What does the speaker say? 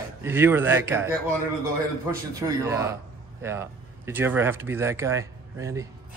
If you were that guy. That wanted to go ahead and push it through your arm. Yeah. Did you ever have to be that guy, Randy?